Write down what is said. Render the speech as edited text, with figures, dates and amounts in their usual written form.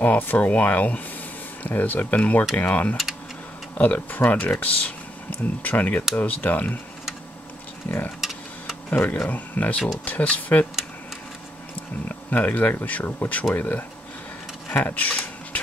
Off for a while, as I've been working on other projects and trying to get those done. Yeah, there we go. Nice little test fit. I'm not exactly sure which way the hatch.